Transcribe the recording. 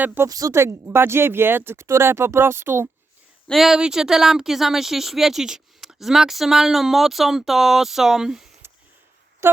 Popsute badziewie, które po prostu, no jak widzicie, te lampki zamiast się świecić z maksymalną mocą, to są. To